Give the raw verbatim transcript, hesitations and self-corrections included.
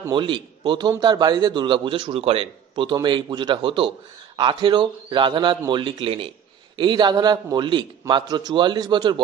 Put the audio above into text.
মল্লিক প্রথম তার বাড়িতে দুর্গাপুজো শুরু করেন। প্রথমে এই পুজোটা হতো আঠেরো রাধানাথ মল্লিক লেনে। এই রাধানাথ মল্লিক মাত্র চুয়াল্লিশ বছর।